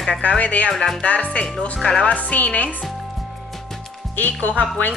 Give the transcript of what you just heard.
Que acabe de ablandarse los calabacines y coja buen